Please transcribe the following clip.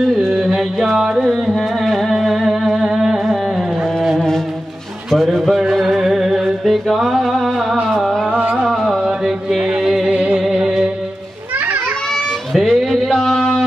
हैं यार हैं परवरदिगार के। देता।